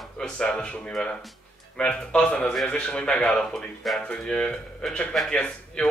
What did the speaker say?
Összeházasodni vele. Mert az lenne az érzésem, hogy megállapodik. Tehát, hogy ő csak neki ez jó.